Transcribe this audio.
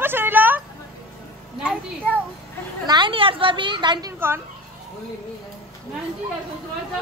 বছর হইলো? 9 ইয়ার্স ভাবি, 19 কোন?